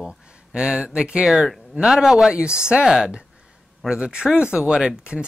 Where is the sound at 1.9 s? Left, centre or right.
Centre.